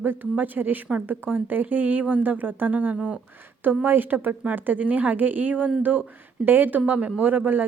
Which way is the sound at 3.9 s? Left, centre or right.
Right.